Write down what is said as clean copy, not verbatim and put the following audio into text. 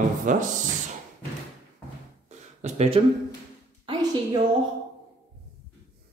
This bedroom. I see you.